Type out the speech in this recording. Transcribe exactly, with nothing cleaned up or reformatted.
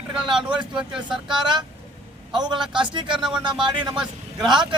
ಮೀಟರ್ಗಳನ್ನ ಅಳವಡಿಸ್ತೀವಿ ಅಂತೇಳಿ ಸರ್ಕಾರ ಅವುಗಳನ್ನ ಖಾಸಗೀಕರಣವನ್ನ ಮಾಡಿ ನಮ್ಮ ಗ್ರಾಹಕ.